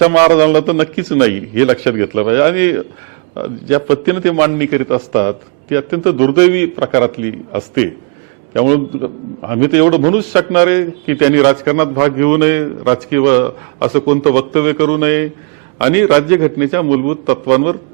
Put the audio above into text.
महाराजांना तर नक्कीच नाही, हे लक्षात घेतलं पाहिजे. आणि ज्या पद्धतीनं ते मांडणी करीत असतात ती अत्यंत दुर्दैवी प्रकारातली असते. त्यामुळे आम्ही तर एवढं म्हणूच शकणार आहे की त्यांनी राजकारणात भाग घेऊ नये, राजकीय असं कोणतं वक्तव्य करू नये आणि राज्यघटनेच्या मूलभूत तत्वांवर.